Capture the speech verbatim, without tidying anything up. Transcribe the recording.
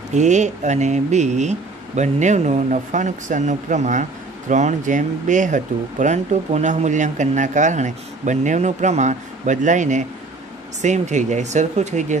એ અને બી બંનેનું નફા નુકસાનનું પ્રમાણ ત્રણ જેમ બે હતું, પરંતુ પુનઃ મૂલ્યાંકનના કારણે બંનેનું પ્રમાણ બદલાઈને સેમ થઈ જાય, સરખું થઈ જશે.